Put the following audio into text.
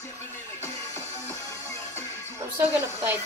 I'm still gonna play.